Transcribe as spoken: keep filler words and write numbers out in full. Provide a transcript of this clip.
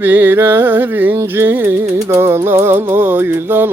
Birer inci la la loy la.